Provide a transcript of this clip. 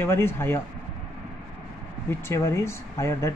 is higher, whichever is higher, that.